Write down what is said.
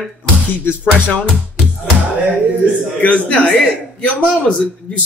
I'm gonna keep this pressure on him. Because now, your mama's, you.